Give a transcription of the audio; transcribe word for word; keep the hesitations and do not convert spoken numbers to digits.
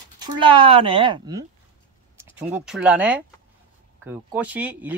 춘란에, 음? 중국 춘란에 그 꽃이